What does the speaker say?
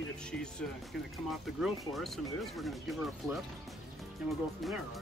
If she's going to come off the grill for us, and it is, we're going to give her a flip, and we'll go from there.